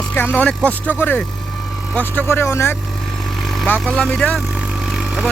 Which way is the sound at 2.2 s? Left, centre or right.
Left.